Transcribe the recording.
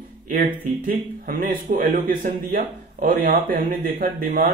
8 थी, ठीक। हमने इसको एलोकेशन दिया और यहाँ पे हमने देखा डिमांड।